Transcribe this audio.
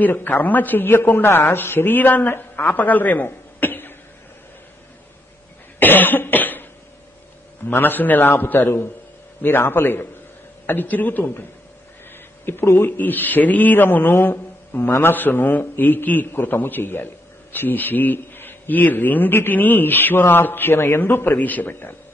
మీరు కర్మ చెయ్యకుండా శరీరాన్ని ఆపగలరేమో, మనసుని ఎలా ఆపుతారు? మీరు ఆపలేరు, అది తిరుగుతూ ఉంటుంది. ఇప్పుడు ఈ శరీరమును మనసును ఏకీకృతము చెయ్యాలి. చేసి ఈ రెండిటినీ ఈశ్వరార్చన యందు ప్రవేశపెట్టాలి.